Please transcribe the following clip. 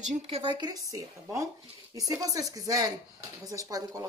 Porque vai crescer, tá bom? E se vocês quiserem, vocês podem colocar.